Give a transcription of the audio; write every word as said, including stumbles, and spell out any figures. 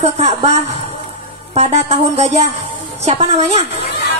Ke Ka'bah pada tahun gajah. Siapa namanya?